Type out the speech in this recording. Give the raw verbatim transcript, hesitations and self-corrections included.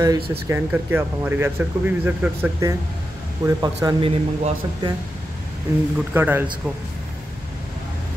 इसे स्कैन करके आप हमारी वेबसाइट को भी विज़िट कर सकते हैं। पूरे पाकिस्तान में इन्हें मंगवा सकते हैं इन गुटका टाइल्स को।